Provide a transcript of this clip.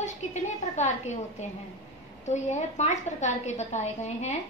कितने प्रकार के होते हैं? तो यह 5 प्रकार के बताए गए हैं।